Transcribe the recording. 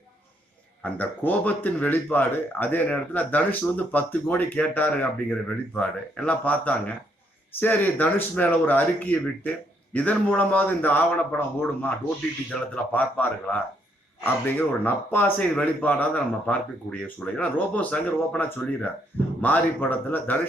அந்த கோபத்தின் வெளிப்பாடு, அதே நேரத்துல தனுஷ் வந்து 10 கோடி கேட்டாரு அப்படிங்கிற வெளிப்பாடு எல்லாம் பார்த்தாங்க. சரி, தனுஷ் மேல ஒரு அறிக்கையை விட்டு இதன் மூலமாவது இந்த ஆவணப்படம் ஓடுமா, ஓடிடி தளத்துல பார்ப்பார்களா அப்படிங்கிற ஒரு நப்பாசை வெளிப்பாடாக நம்ம பார்க்கக்கூடிய சூழல். ஏன்னா ரோபோ சங்கர் ஓப்பனா சொல்லிடுறார், மாரி படத்துல தனுஷ்.